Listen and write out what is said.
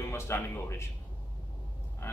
Him a standing ovation.